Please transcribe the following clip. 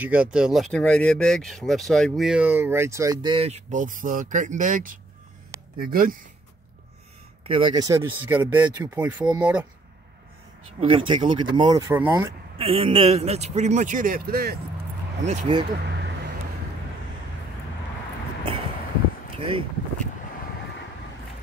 You got the left and right airbags, left side wheel, right side dash, both curtain bags. They're good. Okay, like I said, this has got a bad 2.4 motor. So we're going to take a look at the motor for a moment, and that's pretty much it after that on this vehicle. Okay.